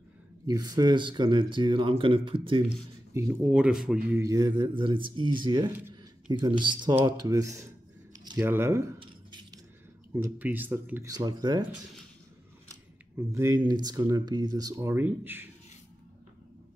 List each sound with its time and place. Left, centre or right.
0.5 s speech: centre
8.2 s a sound: centre
10.1 s speech: centre
13.3 s speech: centre